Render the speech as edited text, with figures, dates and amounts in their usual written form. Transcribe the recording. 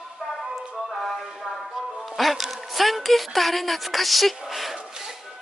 あ、サンキスタ、あれ懐かしい。